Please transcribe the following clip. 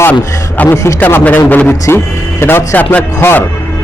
আমি সিস্টেম আপনাকে আমি বলে দিচ্ছি, সেটা হচ্ছে আপনার খড়।